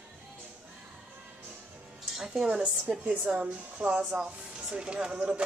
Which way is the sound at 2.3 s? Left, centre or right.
Centre.